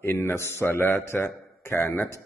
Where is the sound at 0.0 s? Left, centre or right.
Left.